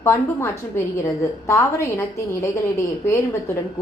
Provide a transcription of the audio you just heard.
பண்பு மாற்றம் பெறுகிறது. தாவர இனத்தின் இலைகளிடையே பேரின்பத்துடன்.